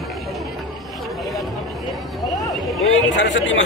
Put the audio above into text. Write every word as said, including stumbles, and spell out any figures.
Om Saraswati.